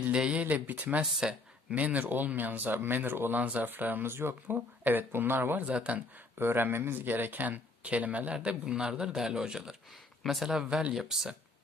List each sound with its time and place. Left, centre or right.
0.1 s speech: right
0.4 s speech: right
3.3 s speech: right
3.6 s speech: right
4.1 s speech: right
5.8 s speech: right
6.3 s speech: right
8.3 s a man's voice: right
9.1 s speech: centre
10.7 s a man's voice: right